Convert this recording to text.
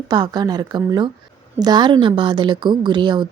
పాక నరకంలో దారుణ బాధలకు గురి అవుతారు.